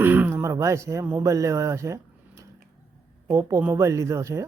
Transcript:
અમારા ભાઈ છે, મોબાઈલ લેવા આવ્યા છે. ઓપ્પો મોબાઈલ લીધો છે.